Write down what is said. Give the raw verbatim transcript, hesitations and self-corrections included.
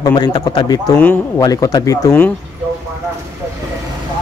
Pemerintah Kota Bitung, Wali Kota Bitung.